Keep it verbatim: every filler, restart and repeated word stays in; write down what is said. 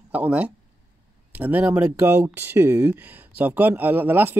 That one there. And then I'm gonna go to, so I've gone, uh, the last